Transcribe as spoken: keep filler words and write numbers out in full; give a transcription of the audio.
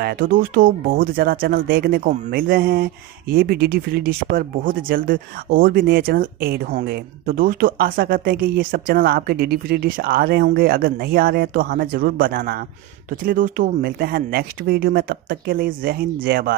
है। तो दोस्तों बहुत ज़्यादा चैनल देखने को मिल रहे हैं, ये भी DD free dish पर बहुत जल्द और भी नए चैनल ऐड होंगे। तो दोस्तों आशा करते हैं कि ये सब चैनल आपके DD free dish आ रहे होंगे, अगर नहीं आ रहे हैं तो हमें ज़रूर बताना। तो चलिए दोस्तों मिलते हैं नेक्स्ट वीडियो में, तब तक के लिए जय हिंद जय भारत।